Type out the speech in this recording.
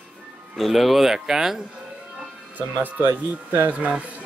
Y luego de acá son más toallitas, más.